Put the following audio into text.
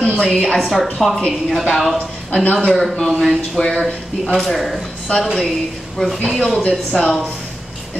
Suddenly, I start talking about another moment where the other subtly revealed itself.